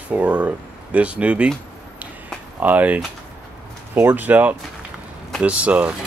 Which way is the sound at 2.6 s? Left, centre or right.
Centre.